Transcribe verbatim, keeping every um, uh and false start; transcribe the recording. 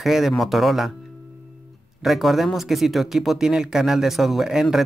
G de Motorola. Recordemos que si tu equipo tiene el canal de software en red